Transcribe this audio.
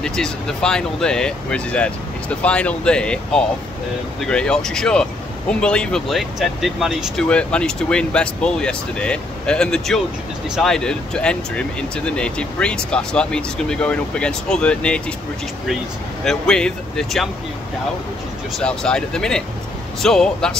It is the final day, where's his head? It's the final day of the Great Yorkshire Show. Unbelievably, Ted did manage to win Best Bull yesterday, and the judge has decided to enter him into the native breeds class. So that means he's going to be going up against other native British breeds with the champion cow, which is just outside at the minute. So that's